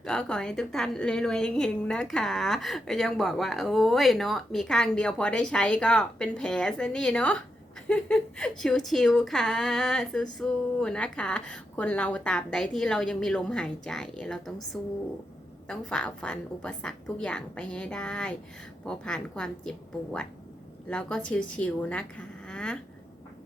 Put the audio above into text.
ก็ขอให้ทุกท่านรวยๆเฮงๆนะคะก็ยังบอกว่า โอ้ยเนาะมีข้างเดียวพอได้ใช้ก็เป็นแผลซะนี่เนาะ ชิวๆค่ะ สู้ๆนะคะ คนเราตราบใดที่เรายังมีลมหายใจ เราต้องสู้ ต้องฝ่าฟันอุปสรรคทุกอย่างไปให้ได้ พอผ่านความเจ็บปวด เราก็ชิวๆนะคะ